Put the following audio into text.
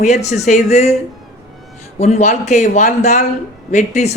முயற்சி செய்து உன் வாழ்க்கையை வாழ்ந்தால் வெற்றி.